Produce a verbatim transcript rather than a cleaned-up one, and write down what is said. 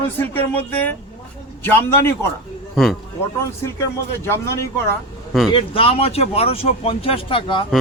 সিল্কের মধ্যে জামদানি করা, হুম কটন সিল্কের মধ্যে জামদানি করা, এর দাম আছে বারোশো পঞ্চাশ টাকা।